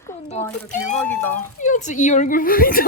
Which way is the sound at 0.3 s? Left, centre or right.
Centre.